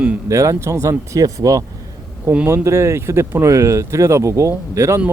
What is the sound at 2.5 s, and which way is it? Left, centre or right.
Speech, right.